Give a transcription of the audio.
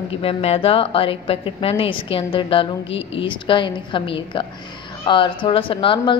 मैं मैदा और एक पैकेट मैंने इसके अंदर डालूंगी ईस्ट का यानी ख़मीर का, और थोड़ा सा नॉर्मल।